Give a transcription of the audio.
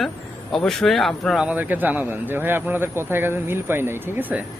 অবশ্যই আপনারা আমাদেরকে জানাবেন যে ভাই আপনাদের কথায় কাজে মিল পাই নাই, ঠিক আছে?